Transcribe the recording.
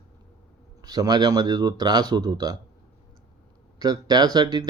समाजामध्ये जो त्रास होत होता, तर त्यासाठी.